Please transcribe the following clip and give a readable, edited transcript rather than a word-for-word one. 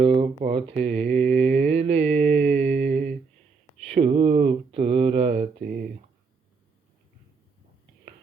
পথে এলে সুপ্ত রাতে।